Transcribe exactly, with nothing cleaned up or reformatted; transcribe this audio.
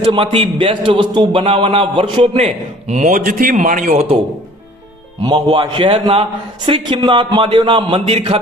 માંથી બેસ્ટ વસ્તુ બનાવવાના વર્કશોપને મોજથી માણ્યો હતો. મહુવા શહેરના શ્રી ખીમનાથ મહાદેવના મંદિર ખાતે.